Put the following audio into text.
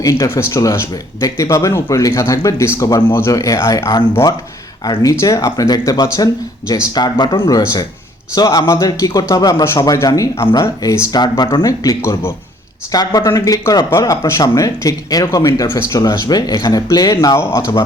Interface চলে আসবে। দেখতে পাবেন উপরে লেখা থাকবে discover Mojo AI earn bot, আর নিচে আপনি দেখতে পাচ্ছেন যে স্টার্ট বাটন রয়েছে। সো আমাদের কি করতে হবে আমরা সবাই জানি, আমরা এই স্টার্ট বাটনে ক্লিক করব। স্টার্ট বাটনে ক্লিক করার পর আপনার সামনে ঠিক এরকম ইন্টারফেস চলে আসবে। এখানে প্লে নাও অথবা